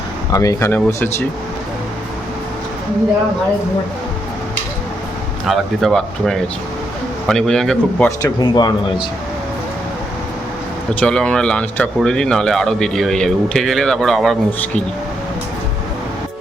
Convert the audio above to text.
আমি এখানে বসেছি, আর এক দিদা বাথরুমে গেছে। অনেক খুব কষ্টে ঘুম পাড়ানো হয়েছে। তো চলো আমরা লাঞ্চটা করে নিই, নাহলে আরও দেরি হয়ে যাবে। উঠে গেলে তারপর আবার মুশকিল।